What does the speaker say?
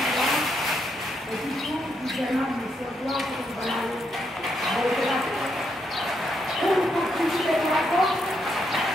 E situ di Jerman, Balalu. Boleh. Untuk.